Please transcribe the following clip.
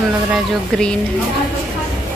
लग रहा है जो ग्रीन है।